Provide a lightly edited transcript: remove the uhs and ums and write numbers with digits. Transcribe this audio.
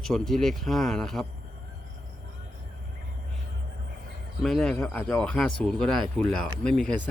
ชนที่เลข 5 นะครับ ไม่แน่ครับอาจจะออก 50 ก็ได้พูดแล้ว ไม่มีใครทราบ